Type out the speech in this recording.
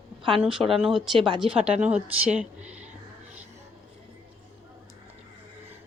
ফানুস ওড়ানো হচ্ছে, বাজি ফাটানো হচ্ছে।